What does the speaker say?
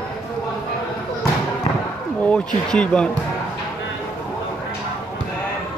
អូជីជីបាទ។